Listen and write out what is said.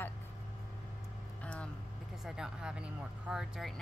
Because I don't have any more cards right now.